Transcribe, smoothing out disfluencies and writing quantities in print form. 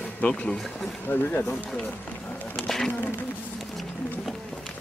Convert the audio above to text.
No clue. No, really, I don't.